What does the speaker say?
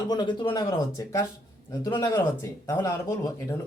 বর্ণকে তুলনা করা হচ্ছে, কার তুলনা করা হচ্ছে, তাহলে আমরা বলবো এটা হলো।